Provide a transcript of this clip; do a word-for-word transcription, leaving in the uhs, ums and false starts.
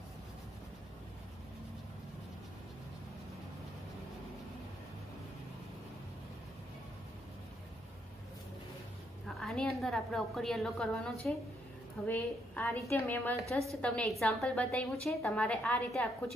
આની અંદર આપણે ઓકર યલો કરવાનો છે. હવે આ રીતે મેં જસ્ટ તમને એક્ઝામ્પલ બતાવ્યું છે, તમારે આ રીતે આખું.